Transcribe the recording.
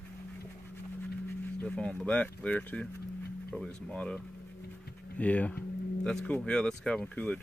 Stuff on the back there too. Probably his motto. Yeah. That's cool. Yeah, that's Calvin Coolidge.